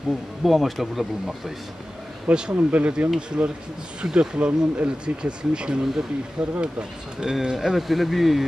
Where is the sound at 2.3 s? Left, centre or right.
Right.